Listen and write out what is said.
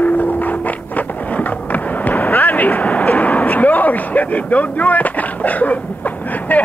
Randy! No, don't do it!